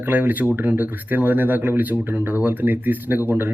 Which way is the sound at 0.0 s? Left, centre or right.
Right.